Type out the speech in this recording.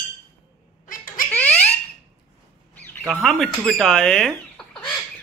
कहाँ मिट्ठू बेटा है?